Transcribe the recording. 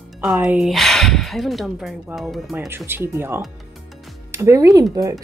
I haven't done very well with my actual TBR. I've been reading books.